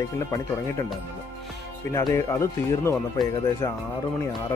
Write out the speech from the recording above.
സൈക്കിളിന്റെ പണി തുടങ്ങിയിട്ടുണ്ടായിരുന്നുള്ളൂ. പിന്നെ അത് തീർന്നു വന്നപ്പോൾ ഏകദേശം 6 മണി 6:30.